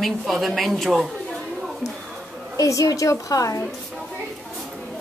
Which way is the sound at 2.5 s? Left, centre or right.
Left.